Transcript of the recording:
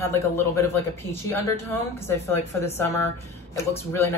Had like a little bit of like a peachy undertone because I feel like for the summer it looks really nice.